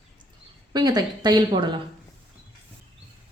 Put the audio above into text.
இப்போ இங்கே தையல் போடலாம்.